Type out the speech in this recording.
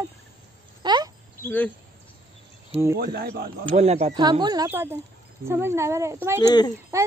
हैं? बोल नहीं पाते। हाँ, बोल ना पाते, समझ ना आ रहे तुम्हारी।